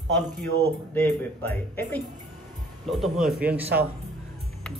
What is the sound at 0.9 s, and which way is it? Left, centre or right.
Speech, centre.